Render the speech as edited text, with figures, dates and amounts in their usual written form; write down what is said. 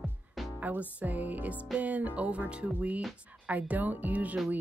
I would say it's been over 2 weeks. I don't usually